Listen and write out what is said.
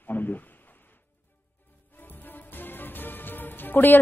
Anandhi.